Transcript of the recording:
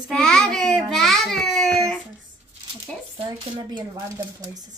Better, better. Like this? They're gonna be in random places.